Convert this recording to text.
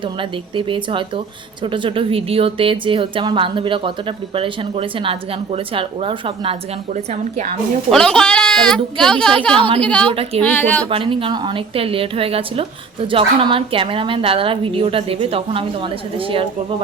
তোমরা দেখতেই পেয়েছো হয়তো ছোট ছোট ভিডিওতে যে হচ্ছে আমার বান্ধবীরা কতটা প্রিপারেশন করেছে, নাচ গান করেছে, আর ওরাও সব নাচ গান করেছে, এমনকি আমিও করেছি। তবে দুঃখের বিষয় কি, আমার ভিডিওটা কেউই করতে পারেনি, কারণ অনেকটাই লেট হয়ে গেছিলো। তো যখন আমার ক্যামেরাম্যান দাদারা ভিডিওটা দেবে তখন আমি তোমাদের সাথে শেয়ার করবো।